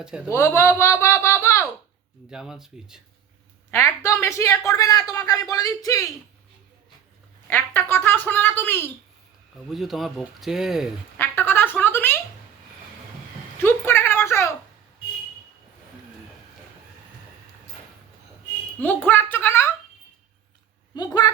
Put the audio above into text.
বো বো বো বো বো বো। German speech. একদম বেশি এ করবে না, তোমাকে আমি বলে দিচ্ছি। একটা কথাও শোনো না তুমি। বুঝু তোমার বকছে। একটা কথাও শোনো তুমি। চুপ করে এখানে বসো। মুখ ঘোরাচ্ছ কেন? মুখ ঘোরা।